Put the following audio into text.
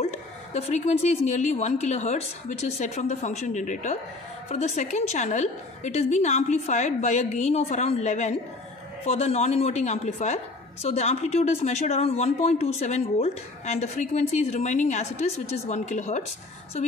The frequency is nearly 1 kilohertz, which is set from the function generator. For the second channel, it has been amplified by a gain of around 11 for the non-inverting amplifier. So the amplitude is measured around 1.27 volt and the frequency is remaining as it is, which is 1 kilohertz. So we